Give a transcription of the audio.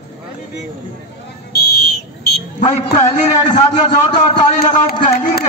भाई पहली रेड साथियों जोरदार ताली लगाओ गहली के।